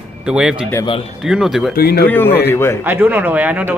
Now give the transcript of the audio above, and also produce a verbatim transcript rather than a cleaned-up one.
The way of the devil. Do you know the way? Do you know, Do you the, know way? the way? I do know the way. I know the way.